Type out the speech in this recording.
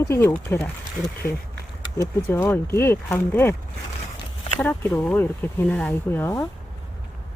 황진이 오페라 이렇게 예쁘죠. 여기 가운데 설악기로 이렇게 되는 아이고요.